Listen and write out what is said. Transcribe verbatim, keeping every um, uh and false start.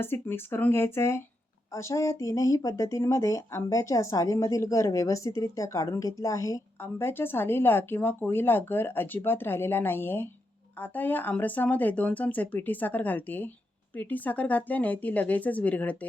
व्यवस्थित मिक्स करून घ्यायचं आहे. अशा या तीनही पद्धतींमध्ये आंब्याच्या सालीमधील गर व्यवस्थितरित्या काढून घेतला आहे. आंब्याच्या सालीला किंवा कोयीला गर अजिबात राहिलेला नाही आहे. आता या आमरसामध्ये दोन चमचे पिठी साखर घालते. पिठी साखर घातल्याने ती लगेचच विरघळते.